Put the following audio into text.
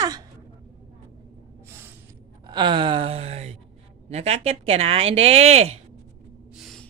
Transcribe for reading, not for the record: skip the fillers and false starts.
Ay, nakaakyat ka na? Hindi.